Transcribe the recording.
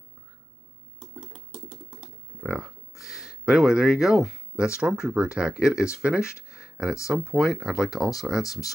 Yeah. But anyway, there you go. That's Stormtrooper Attack. It is finished, and at some point, I'd like to also add some